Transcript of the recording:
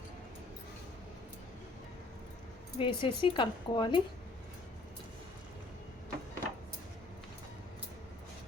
వేసేసి కలుపుకోవాలి.